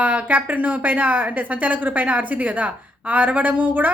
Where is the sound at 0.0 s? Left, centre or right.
Right.